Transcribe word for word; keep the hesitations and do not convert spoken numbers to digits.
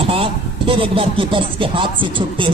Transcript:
फिर एक बार कीपर्स के हाथ से छुटते।